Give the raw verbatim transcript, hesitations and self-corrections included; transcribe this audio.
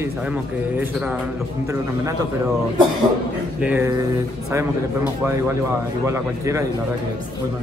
Sabemos que ellos eran los punteros del campeonato, pero le, sabemos que le podemos jugar igual, igual a cualquiera y la verdad que muy.